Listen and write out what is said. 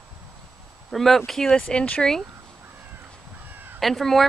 Remote keyless entry. And for more